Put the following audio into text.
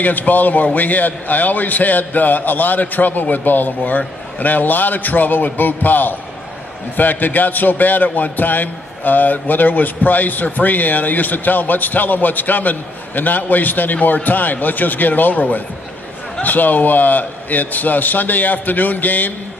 Against Baltimore, I always had a lot of trouble with Baltimore, and I had a lot of trouble with Boog Powell. In fact, it got so bad at one time, whether it was Price or Freehan, I used to tell them, let's tell them what's coming and not waste any more time. Let's just get it over with. So it's a Sunday afternoon game.